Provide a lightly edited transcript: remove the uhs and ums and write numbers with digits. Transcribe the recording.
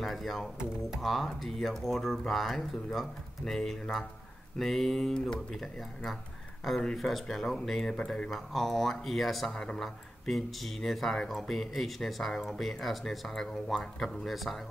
လာကြည့်အောင် O R D order by ဆိုပြီးတော့ name နော် name လို့ပေးလိုက်ရတယ်နော်။အဲ့ဒါ refresh ပြန်လုပ် name နဲ့ပတ်သက်ပြီးမှအောင် A ကစရတယ်မလား။ပြီးရင် G နဲ့စတဲ့ကောင်ပြီးရင် H နဲ့စတဲ့ကောင်ပြီးရင် S နဲ့စတဲ့ကောင် Y W နဲ့စတဲ့ကောင်။